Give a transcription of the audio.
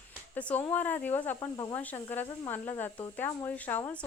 तर सोमवार हा दिवस आपण भगवान शंकराचाच मानला जातो, त्यामुळे श्रावण.